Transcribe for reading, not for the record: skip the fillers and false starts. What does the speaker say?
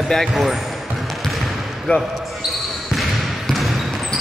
Backboard. Go.